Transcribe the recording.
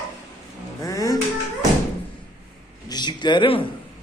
He? Cicikleri mi?